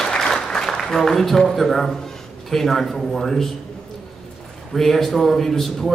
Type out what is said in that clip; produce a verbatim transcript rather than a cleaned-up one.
Well, we talked about K nine for Warriors. We asked all of you to support.